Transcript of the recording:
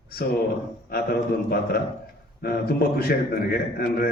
So ಆ ಥರದ್ದೊಂದು ಪಾತ್ರ. ತುಂಬ ಖುಷಿ ಆಯ್ತು ನನಗೆ. ಅಂದರೆ.